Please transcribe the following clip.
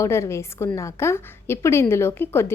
powder వేసుకున్నాక ఇప్పుడు ఇందులోకి కొద్ది